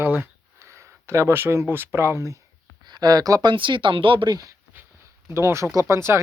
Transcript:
Але треба, щоб він був справний. Клапанці там добрі. Думав, що в клапанцях.